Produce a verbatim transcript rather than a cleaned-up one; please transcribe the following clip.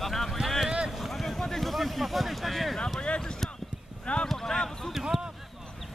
Brawo, jest! Podejdź do piłki, podejdź, tak jest! Brawo, jest jeszcze! Brawo, brawo, super, hop!